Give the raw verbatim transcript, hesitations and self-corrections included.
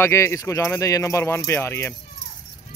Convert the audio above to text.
आगे इसको जाने दें, ये नंबर वन पे आ रही है।